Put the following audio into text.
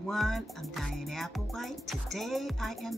Everyone, I'm Diane Applewhite. Today I am